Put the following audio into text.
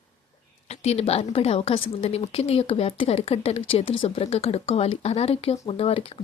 దీన్ని బారిన పడే అవకాశం ఉందని, ముఖ్యంగా ఈ యొక్క వ్యాప్తికి అరికట్టడానికి చేతులు శుభ్రంగా కడుక్కోవాలి. అనారోగ్యం ఉన్నవారికి.